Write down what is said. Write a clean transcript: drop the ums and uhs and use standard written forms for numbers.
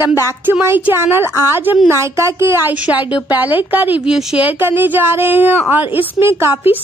Welcome back to my channel. आज हम नायका के eye shadow palette का रिव्यू शेयर करने जा रहे हैं और इसमें काफ़ी।